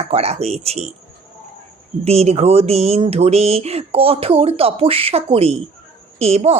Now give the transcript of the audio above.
করা হয়েছে। দীর্ঘদিন ধরে কঠোর তপস্যা করে এবং।